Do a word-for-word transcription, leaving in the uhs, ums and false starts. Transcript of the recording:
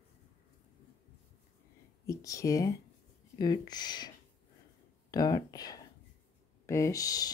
iki, üç, dört, beş.